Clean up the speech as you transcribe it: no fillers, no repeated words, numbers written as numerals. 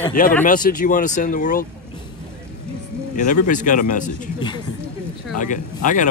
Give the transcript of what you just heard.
You have a message you want to send the world? Yeah, everybody's got a message. I got a